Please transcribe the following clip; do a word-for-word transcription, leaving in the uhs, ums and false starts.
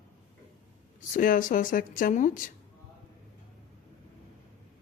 Soya sauce এক চামচ।